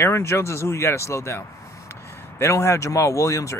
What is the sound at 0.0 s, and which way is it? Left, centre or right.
Speech, left.